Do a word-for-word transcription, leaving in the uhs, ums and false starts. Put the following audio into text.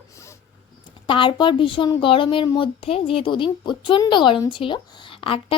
তারপর ভীষণ গরমের মধ্যে, যেহেতু ওদিন প্রচণ্ড গরম ছিল, একটা।